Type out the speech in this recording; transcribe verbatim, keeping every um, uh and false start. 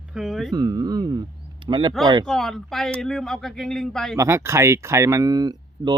เผย อื้อหือมันได้ปล่อย รอบก่อนไปลืมเอากางเกงลิงไป บางครั้งไข่ไข่มันโด